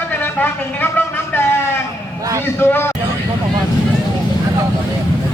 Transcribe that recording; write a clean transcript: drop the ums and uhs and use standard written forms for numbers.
เจริญพร1นะครับร่องน้ำแดง มีตัว